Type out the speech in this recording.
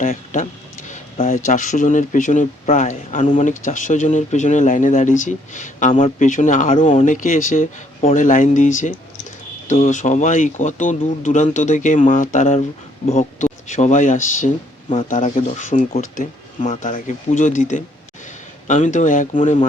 একটা। প্রায় 400 জনের পেছনে, প্রায় আনুমানিক 400 জনের পেছনে লাইনে দাঁড়িয়েছি। আমার পেছনে আরও অনেকে এসে পরে লাইন দিয়েছে। তো সবাই কত দূর দূরান্ত থেকে মা তারার ভক্ত সবাই আসছেন মা তারাকে দর্শন করতে, মা তারাকে পুজো দিতে। আমি তো এক মনে মা।